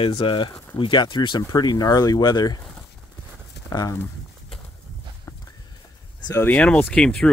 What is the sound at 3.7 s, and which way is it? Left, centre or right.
Speech, left.